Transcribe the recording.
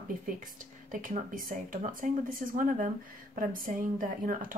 Be fixed, they cannot be saved. I'm not saying that this is one of them, but I'm saying that, you know, a